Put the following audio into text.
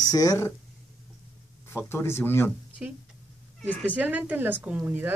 Ser factores de unión. Sí, y especialmente en las comunidades.